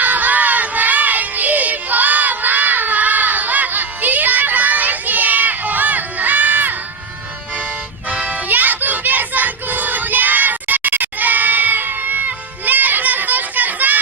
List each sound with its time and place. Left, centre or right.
0.0 s crowd: right
8.1 s music: right